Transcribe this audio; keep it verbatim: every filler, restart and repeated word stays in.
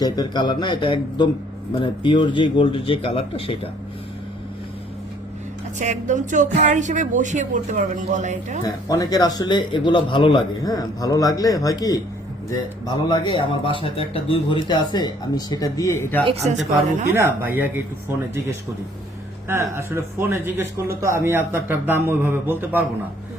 টাইপের কালার না, এটা একদম মানে পিওর যে গোল্ডের যে কালারটা সেটা। আচ্ছা, একদম চোখার হিসেবে বসিয়ে পড়তে পারবেন গলায় এটা। হ্যাঁ, অনেকের আসলে এগুলো ভালো লাগে। হ্যাঁ, ভালো লাগলে হয় কি যে ভালো লাগে, আমার বাসায় তো একটা দুই ভরিতে আছে, আমি সেটা দিয়ে এটা আনতে Exchange করে না? পারবো কিনা ভাইয়াকে একটু ফোনে জিজ্ঞেস করি। হ্যাঁ, আসলে ফোনে জিজ্ঞেস করলে তো আমি আপনারটার দাম ওইভাবে বলতে পারবো না।